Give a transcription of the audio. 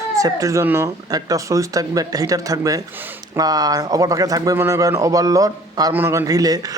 সেফটির জন্য একটা সুইচ থাকবে, একটা হিটার থাকবে, আর অপর পাশে থাকবে মনে করেন ওভারলোড আর মনে করেন রিলে।